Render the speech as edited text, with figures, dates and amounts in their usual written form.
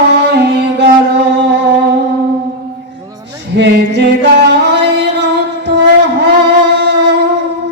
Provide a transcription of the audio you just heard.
গারো সেজদায় নত।